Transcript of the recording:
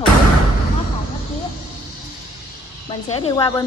Hết hồn hết vía. Mình sẽ đi qua bên.